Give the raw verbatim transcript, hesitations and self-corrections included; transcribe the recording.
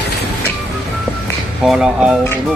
พอเราเอาลูก